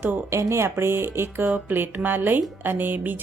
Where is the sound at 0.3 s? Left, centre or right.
Right.